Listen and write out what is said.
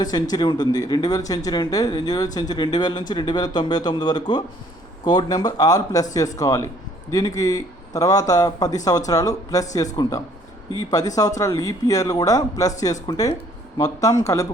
Century ఉంటుంది. 2000 century అంటే 2000 century 2000 నుంచి 2099 వరకు code number all plus చేసుకోవాలి. దీనికి తర్వాత 10 సంవత్సరాలు ప్లస్ చేసుకుంటాం. ఈ 10 సంవత్సరాలు లీప్ ఇయర్లు కూడా ప్లస్ చేసుకుంటే మొత్తం కలుపు.